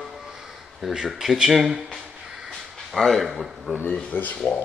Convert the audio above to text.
Here's your kitchen. I would remove this wall.